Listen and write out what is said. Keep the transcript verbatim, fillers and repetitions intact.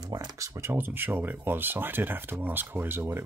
Wax, which I wasn't sure what it was, so I did have to ask Hoyser what it